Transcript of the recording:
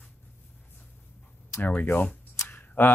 There we go.